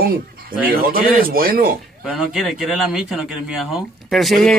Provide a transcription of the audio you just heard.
El migajón también es bueno. Pero no quiere, quiere la micha, no quiere el migajón. Pero si